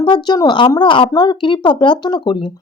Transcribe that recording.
জন্য আমরা আপনার কৃপা প্রার্থনা করি।